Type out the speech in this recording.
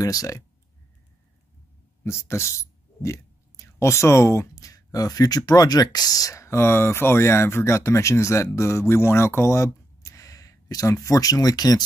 Gonna say. That's yeah. Also, future projects. Oh yeah, I forgot to mention is that the We Want Out collab. It's unfortunately canceled.